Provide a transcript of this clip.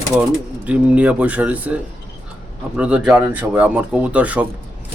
এখন ডিম নিয়ে বসে রয়েছে। আপনারা তো জানেন সবাই, আমার কবুতর সব।